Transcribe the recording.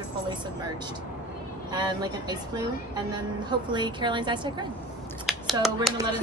Fully submerged, like an ice blue, and then hopefully Caroline's Aztec red. So we're gonna let it.